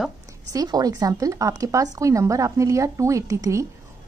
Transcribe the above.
से for example आपके पास कोई नंबर आपने लिया 283।